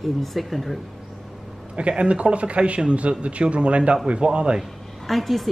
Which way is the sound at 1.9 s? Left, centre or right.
Right.